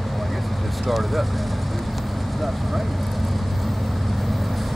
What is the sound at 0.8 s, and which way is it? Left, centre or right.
Vehicle, centre.